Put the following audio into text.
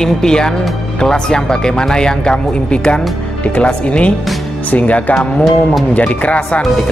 Impian kelas yang bagaimana yang kamu impikan di kelas ini sehingga kamu menjadi kerasan di